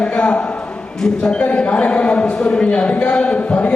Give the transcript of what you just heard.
ఈ చక్కని కార్యక్రమం తీసుకొని మీ అధికారులను.